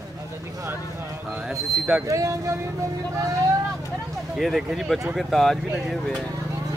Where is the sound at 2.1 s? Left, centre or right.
Right.